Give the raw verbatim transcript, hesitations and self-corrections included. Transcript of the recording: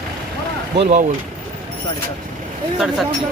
बोल भाऊ बोल. साडेसातशे. साडेसातशे.